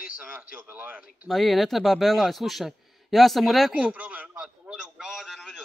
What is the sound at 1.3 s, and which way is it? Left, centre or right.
A man's voice, centre.